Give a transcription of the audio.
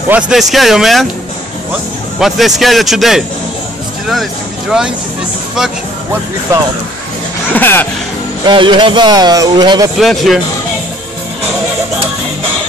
What's the schedule, man? What? What's the schedule today? The schedule is to be drunk and to fuck what we found. We have a plant here.